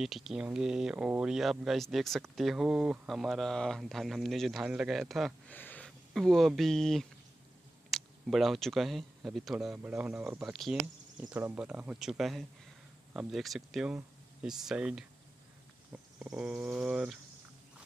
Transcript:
ठीक ही होंगे। और ये आप गाइस देख सकते हो हमारा धान, हमने जो धान लगाया था वो अभी बड़ा हो चुका है। अभी थोड़ा बड़ा होना और बाकी है, ये थोड़ा बड़ा हो चुका है, आप देख सकते हो इस साइड। और।